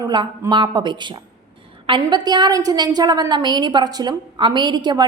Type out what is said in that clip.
മാപ്പപേക്ഷ. 56 inch നെഞ്ചളവെന്ന Meni പറച്ചിലും America.